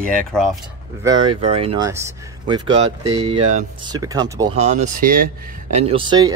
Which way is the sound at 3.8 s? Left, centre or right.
Centre.